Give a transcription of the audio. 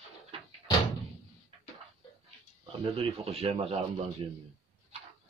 هذول فوق الجامع تاع رمضان كامل.